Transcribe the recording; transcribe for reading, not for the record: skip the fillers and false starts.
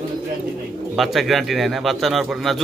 বাচ্চা গ্যারান্টি নেয় না, বাচ্চা নেওয়ার পরে না।